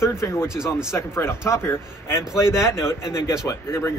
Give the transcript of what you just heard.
Third finger, which is on the second fret up top here, and play that note. And then guess what? You're gonna bring your